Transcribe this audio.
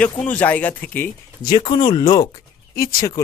যে কোনো জায়গা থেকেই যে কোনো লোক ইচ্ছে।